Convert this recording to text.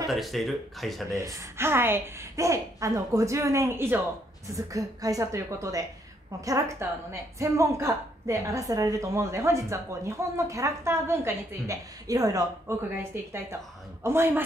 ったりしている会社です。はい。で、50年以上続く会社ということで、もうキャラクターのね、専門家であらせられると思うので、本日はこう日本のキャラクター文化についていろいろお伺いしていきたいと思います。